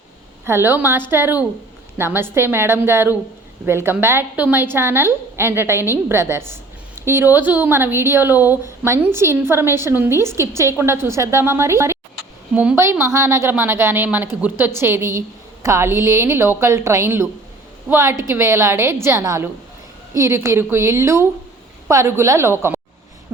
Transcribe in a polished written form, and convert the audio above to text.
Hello మాస్టారు, నమస్తే madam గారు. Welcome back to my channel Entertaining Brothers. ఈరోజు మన వీడియోలో మంచి ఇన్ఫర్మేషన్ ఉంది, స్కిప్ చేయకుండా చూసేద్దామా మరి? ముంబై మహానగరం అనగానే మనకి గుర్తొచ్చేది ఖాళీ లేని లోకల్ ట్రైన్లు, వాటికి వేలాడే జనాలు, ఇరుకిరుకు ఇళ్ళు, పరుగుల లోకం.